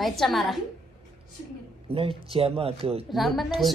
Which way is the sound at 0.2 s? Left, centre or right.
Centre.